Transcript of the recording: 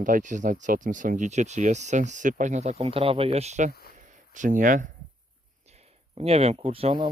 Dajcie znać, co o tym sądzicie, czy jest sens sypać na taką trawę jeszcze, czy nie. Nie wiem, kurczę, ona